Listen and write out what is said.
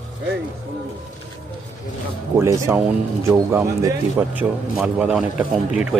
কোলে সাউন্ড জৌগাম দেখতেই পাচ্ছ, মাল বাঁধা অনেকটা কমপ্লিট হয়ে।